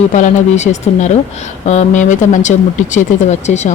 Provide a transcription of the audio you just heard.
దీపాలనేవి తీసేస్తున్నారు. మేమైతే మంచిగా ముట్టించి అయితే వచ్చేసాము.